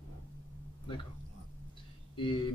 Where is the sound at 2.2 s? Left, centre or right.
Centre.